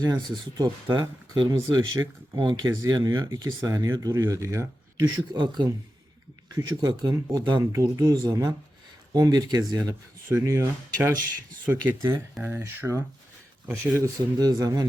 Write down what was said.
Emergency stop'ta kırmızı ışık 10 kez yanıyor, 2 saniye duruyor diyor. Düşük akım, küçük akım odan durduğu zaman 11 kez yanıp sönüyor. Şarj soketi, yani şu aşırı ısındığı zaman.